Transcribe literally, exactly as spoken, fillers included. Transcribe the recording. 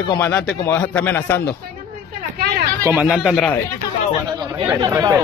Comandante, como está amenazando. Comandante Andrade.